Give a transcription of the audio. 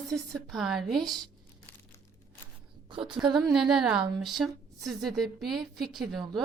Sipariş kutu, bakalım neler almışım. Size de bir fikir olur.